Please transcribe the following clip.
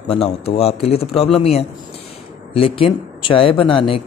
बनाओ तो वो आपके लिए तो प्रॉब्लम ही है। लेकिन चाय बनाने।